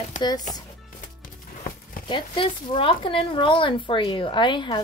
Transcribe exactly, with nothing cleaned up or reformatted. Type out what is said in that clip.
Get this, get this rocking and rolling for you. I have